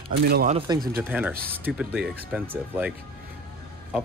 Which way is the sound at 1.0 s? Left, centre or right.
Centre.